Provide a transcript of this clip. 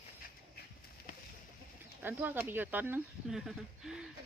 ต้นถั่วก็มีอยู่ต้นนึง